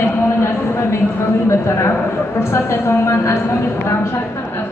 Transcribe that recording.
Меҳмонони азиз ва меҳмонони муҳтарам, рухсат этон, ман аз номи худам, шахсан аз.